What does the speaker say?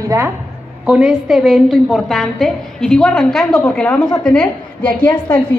Navidad con este evento importante, y digo arrancando porque la vamos a tener de aquí hasta el final.